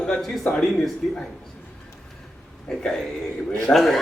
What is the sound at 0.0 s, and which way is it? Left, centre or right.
A man's voice, centre.